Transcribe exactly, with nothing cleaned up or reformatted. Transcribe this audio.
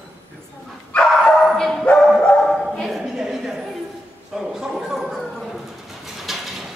Ide, ide! Szarok, szarok, szarok!